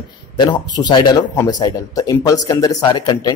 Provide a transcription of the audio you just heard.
Then suicidal और homicidal. तो impulse के अंदर सारे कंटेंट।